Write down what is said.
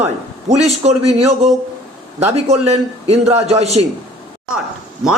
নয়, পুলিশ কর্মী নিয়োগ হোক, দাবি করলেন ইন্দিরা জয়সিং। 8।